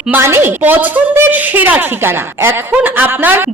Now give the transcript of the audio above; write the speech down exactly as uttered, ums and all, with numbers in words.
মানে পছন্দের সেরা ঠিকানা এখন আপনার।